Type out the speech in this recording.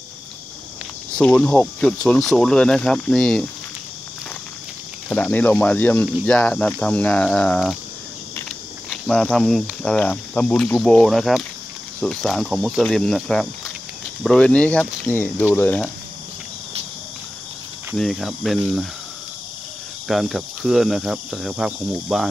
06.00 เลยนะครับ นี่ ขณะนี้เรามาเยี่ยมญาตินะทำงาน มาทำอะไรทำบุญกูโบนะครับ สุสานของมุสลิมนะครับ บริเวณนี้ครับ นี่ดูเลยนะฮะ นี่ครับเป็นการขับเคลื่อนนะครับศักยภาพของหมู่บ้าน